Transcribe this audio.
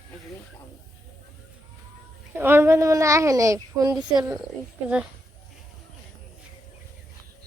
আমার মনে আহে নাই, ফোন দিছে।